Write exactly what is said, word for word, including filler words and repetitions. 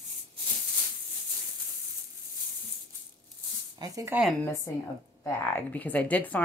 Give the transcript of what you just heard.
I think I am missing a bag because I did find